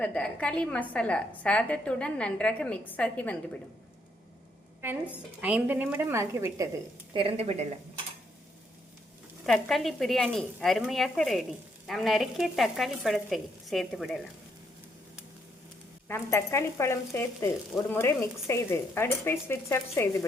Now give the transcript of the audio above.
தக்காளி மசாலா சாதத்துடன் நன்றாக மிக்ஸ் ஆகி வந்துவிடும். ஃப்ரெண்ட்ஸ், 5 நிமிடம் ஆகிவிட்டது. திறந்து விடலாம். தக்காளி பிரியாணி அருமையாக ரெடி. நாம் நறுக்கிய தக்காளி பழத்தை சேர்த்து விடலாம். நாம் தக்காளி பழம் சேர்த்து ஒரு முறை மிக்ஸ் செய்து அடுப்பை ஸ்விட்ச் ஆஃப் செய்து.